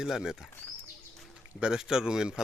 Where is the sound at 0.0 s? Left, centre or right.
Centre.